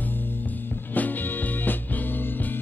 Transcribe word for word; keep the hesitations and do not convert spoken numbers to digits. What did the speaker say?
(no speech)